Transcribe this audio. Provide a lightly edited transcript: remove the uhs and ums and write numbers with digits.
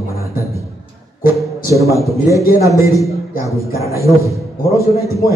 Maratathi. Ũcio nĩ matũmire ngĩe na mĩri ya gũikara Nairobi. Ũhoro ũcio na ti mwega.